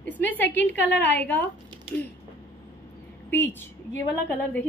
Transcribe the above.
इसमें second colour आएगा peach, ये वाला कलर देखिए।